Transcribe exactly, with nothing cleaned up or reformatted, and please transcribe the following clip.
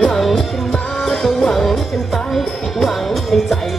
หวังกันมาก็หวังกันไป หวังในใจ